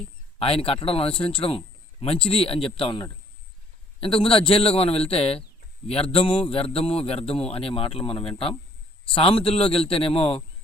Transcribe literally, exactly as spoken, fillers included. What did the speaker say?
ఆయన కట్టడలను అనుసరించడం మంచిది అని చెప్తా ఉన్నాడు. ఇంతకుముందు అధ్యాయంలోకి మనం వెళ్తే వ్యర్థము, వ్యర్థము, వ్యర్థము అనే మాటలు మనం వింటాం. సామెతల్లోకి వెళ్తేనేమో.